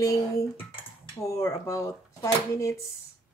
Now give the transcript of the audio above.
For about 5 minutes.